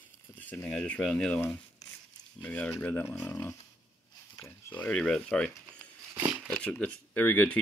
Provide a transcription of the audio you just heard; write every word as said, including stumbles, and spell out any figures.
That's the same thing I just read on the other one. Maybe I already read that one, I don't know. Okay, so I already read it, sorry. That's, that's every good teacher.